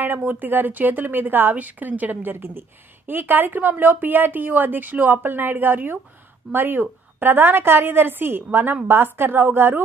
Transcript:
మూర్తి గారి చేతుల మీదుగా ఆవిష్కరించడం జరిగింది. ఈ కార్యక్రమంలో పిఆర్టీయు అధ్యక్షులు అప్పలనాయుడు గారు మరియు ప్రధాన కార్యదర్శి వనం భాస్కర్ రావు గారు,